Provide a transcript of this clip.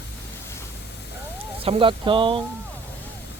삼각형.